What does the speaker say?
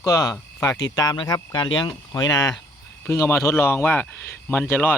ก็ฝากติดตามนะครับ การเลี้ยงหอยนาเพิ่งเอามาทดลองว่ามันจะรอด